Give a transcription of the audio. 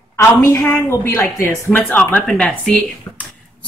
Our ໝີ່ແຫ້ງ will be like this. ມັນຈະອອກມາເປັນແບບຊີ້.